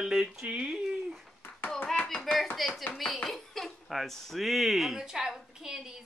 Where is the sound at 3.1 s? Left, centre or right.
Centre.